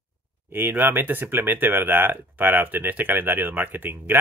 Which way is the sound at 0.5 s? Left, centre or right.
Right.